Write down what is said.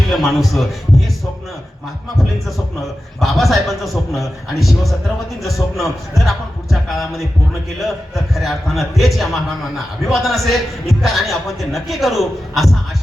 माणूस. हे स्वप्न, महात्मा फुलेंचं स्वप्न, बाबासाहेबांचं स्वप्न आणि शिवछत्रपतींचं स्वप्न जर आपण पुढच्या काळामध्ये पूर्ण केलं तर खऱ्या अर्थानं तेच या महामानवांना अभिवादन असेल इतका आणि आपण ते नक्की करू असा.